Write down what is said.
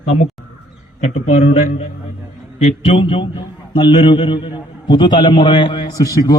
നമുക്ക് കട്ടുപ്പാറയുടെ ഏറ്റവും നല്ലൊരു പുതുതലമുറയെ സൃഷ്ടിക്കുക.